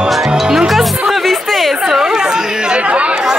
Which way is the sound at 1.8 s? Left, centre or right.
Centre.